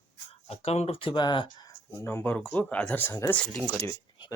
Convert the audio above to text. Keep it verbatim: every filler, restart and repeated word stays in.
ଆକାଉଣ୍ଟରେ ଥିବା ନମ୍ବରକୁ ଆଧାର ସାଙ୍ଗରେ ସିଡ଼ିଂ କରିବେ।